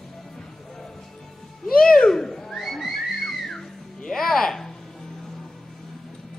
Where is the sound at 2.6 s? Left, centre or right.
Centre.